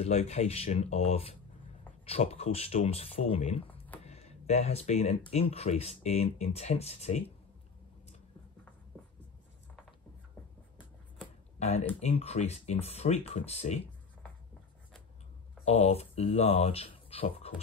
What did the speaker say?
The location of tropical storms forming, there has been an increase in intensity and an increase in frequency of large tropical